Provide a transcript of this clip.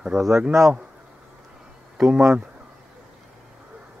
Разогнал туман.